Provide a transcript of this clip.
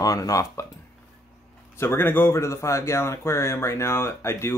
On and off button. So we're gonna go over to the 5-gallon aquarium right now. I do